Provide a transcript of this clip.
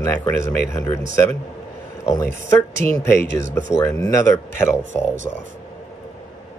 Anachronism 807. Only 13 pages before another petal falls off.